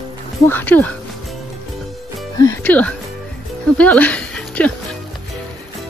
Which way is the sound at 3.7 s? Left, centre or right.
Centre.